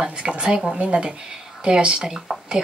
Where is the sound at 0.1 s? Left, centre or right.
Right.